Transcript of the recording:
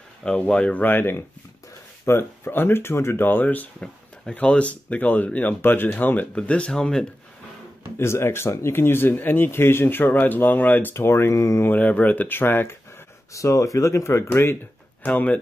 while you're riding. But for under $200, they call it, you know, budget helmet, but this helmet is excellent. You can use it in any occasion, short rides, long rides, touring, whatever, at the track. So if you're looking for a great helmet,